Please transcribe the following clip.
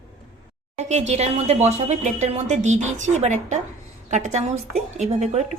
এটাকে যেটার মধ্যে বসাবে প্লেটটার মধ্যে দিয়ে দিয়েছি। এবার একটা কাঁটা চামচ দিয়ে এইভাবে করে একটু।